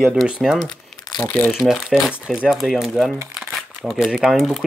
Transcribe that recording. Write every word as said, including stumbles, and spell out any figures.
Y a deux semaines. Donc, euh, je me refais une petite réserve de Young Gun. Donc, euh, j'ai quand même beaucoup.